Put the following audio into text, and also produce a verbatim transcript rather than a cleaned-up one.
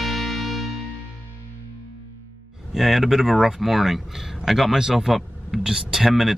Yeah, I had a bit of a rough morning. I got myself up just ten minutes.